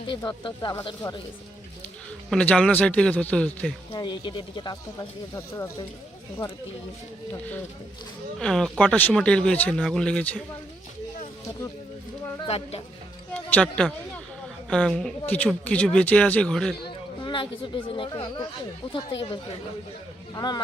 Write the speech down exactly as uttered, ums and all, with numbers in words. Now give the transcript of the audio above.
দিয়ে ধরতে ধরতে আমাদের ঘরে গেছে। মানে জানলা সাইড থেকে ধরতে ধরতে? হ্যাঁ, এদিকে এদিকে রাস্তার পাশ দিয়ে ধরতে ধরতে ঘরের দিকে গেছে ধরতে ধরতে। আহ, কটার সময় টের পেয়েছেন আগুন লেগেছে? তখন চারটা। চারটা। আহ, কিছু কিছু বেঁচে আছে ঘরের? না, কিছু বেঁচে নেই। কোথার থেকে বের করবো আমার?